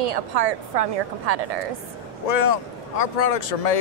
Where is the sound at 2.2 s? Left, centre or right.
Left.